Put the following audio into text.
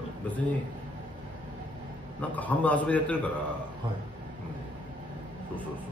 別になんか半分遊びでやってるから、はい。うん、そうそうそう。